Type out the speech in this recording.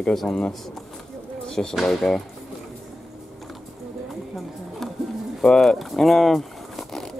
Goes on this. It's just a logo. But, you know,